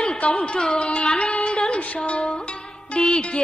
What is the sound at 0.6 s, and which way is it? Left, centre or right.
Music, left.